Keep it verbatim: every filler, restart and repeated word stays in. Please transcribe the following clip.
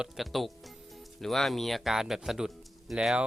กระตุก หรือว่ามีอาการแบบสะดุดแล้ว